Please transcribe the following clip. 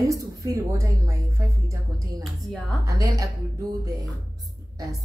Used to fill water in my 5-liter containers. And then I could do the